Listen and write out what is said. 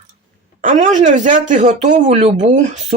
А можна взяти готову любу.